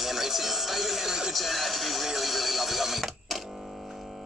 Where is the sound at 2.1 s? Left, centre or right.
Centre.